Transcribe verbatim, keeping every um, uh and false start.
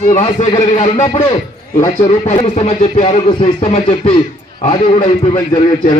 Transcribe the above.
రాజశేఖర రెడ్డి గారు ఉన్నప్పుడు లక్ష రూపాయలు ఇస్తామని చెప్పి, ఆరోగ్యశ్రీ ఇస్తామని చెప్పి అది కూడా ఇంప్లిమెంట్ జరిగే.